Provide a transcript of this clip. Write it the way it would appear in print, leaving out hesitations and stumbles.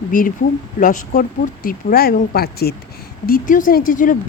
বীরভূম, লস্করপুর, ত্রিপুরা এবং পাঁচেত। দ্বিতীয় শ্রেণীতে ছিল।